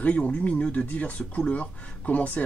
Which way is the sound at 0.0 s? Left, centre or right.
Left.